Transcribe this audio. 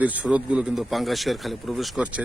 স্রোতগুলো কিন্তু পাঙ্গাসিয়ার খালে প্রবেশ করছে।